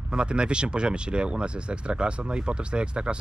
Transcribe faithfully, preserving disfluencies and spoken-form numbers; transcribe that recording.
No na tym najwyższym poziomie, czyli u nas jest Ekstraklasa, no i potem z tej Ekstraklasy.